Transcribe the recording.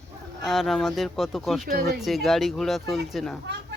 আর আমাদের কত কষ্ট হচ্ছে, গাড়ি ঘোড়া চলছে না।